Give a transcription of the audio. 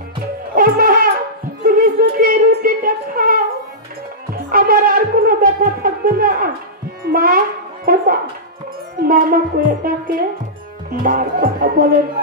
ও মা, তুমি যদি এই রুটিটা খাও আমার আর কোনো ব্যথা থাকবে না। মা, ও মা, মামা কয়ে ডাকে, মার কথা বলেন।